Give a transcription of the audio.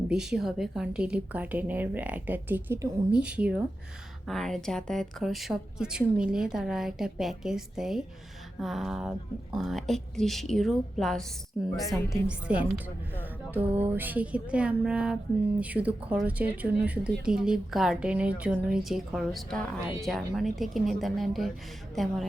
বেশি হবে, কারণ টিউলিপ গার্ডেনের একটা টিকিট 19 ইউরো, আর যাতায়াত খরচ সব কিছু মিলিয়ে তারা একটা প্যাকেজ দেয় 31 euro plus something Saint. তো সেক্ষেত্রে আমরা শুধু খরচের জন্য, শুধু টিউলিপ গার্ডেনের জন্যই যে খরচটা, আর জার্মানি থেকে নেদারল্যান্ডের তেমন।